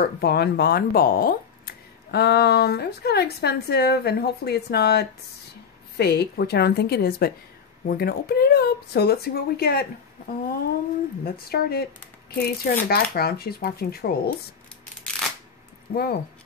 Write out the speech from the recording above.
Bonbonball. It was kind of expensive, and hopefully it's not fake, which I don't think it is, but we're gonna open it up. So let's see what we get. Let's start it. Katie's here in the background. She's watching Trolls. Whoa.